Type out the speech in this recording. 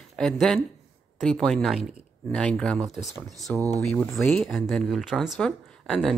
And then 3.99 gram of this one. So we would weigh and then we will transfer and then.